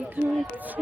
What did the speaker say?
এখানে।